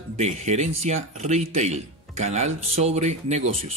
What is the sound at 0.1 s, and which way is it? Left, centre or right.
Speech, centre.